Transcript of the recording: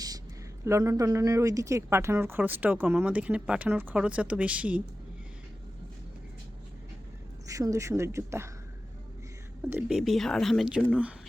London টন্ডনের ওইদিকে পাঠানোর খরচটাও কম, আমাদের এখানে পাঠানোর খরচ এত বেশি। সুন্দর সুন্দর জুতা আমাদের বেবি আরহামের জন্য।